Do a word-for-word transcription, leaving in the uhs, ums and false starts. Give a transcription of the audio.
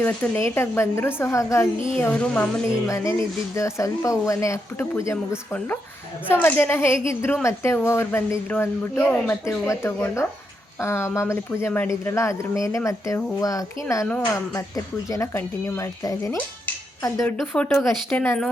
ಇವತ್ತು ಲೇಟಾಗಿ ಬಂದರು. ಸೊ ಹಾಗಾಗಿ ಅವರು ಮಾಮೂಲಿ ಮನೇಲಿ ಇದ್ದಿದ್ದು ಸ್ವಲ್ಪ ಹೂವನ್ನೇ ಹಾಕ್ಬಿಟ್ಟು ಪೂಜೆ ಮುಗಿಸ್ಕೊಂಡ್ರು. ಸೊ ಮಧ್ಯಾಹ್ನ ಹೇಗಿದ್ದರು ಮತ್ತೆ ಹೂವು ಅವ್ರು ಬಂದಿದ್ದರು ಅಂದ್ಬಿಟ್ಟು ಮತ್ತೆ ಹೂವು ತೊಗೊಂಡು ಮಾಮೂಲಿ ಪೂಜೆ ಮಾಡಿದ್ರಲ್ಲ, ಅದ್ರ ಮೇಲೆ ಮತ್ತೆ ಹೂವು ಹಾಕಿ ನಾನು ಮತ್ತೆ ಪೂಜೆನ ಕಂಟಿನ್ಯೂ ಮಾಡ್ತಾಯಿದ್ದೀನಿ. ಆ ದೊಡ್ಡ ಫೋಟೋಗಷ್ಟೇ ನಾನು.